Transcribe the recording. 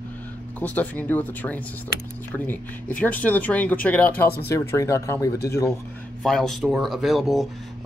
Cool stuff you can do with the terrain system. It's pretty neat. If you're interested in the terrain, go check it out, talismansaberterrain.com. We have a digital file store available.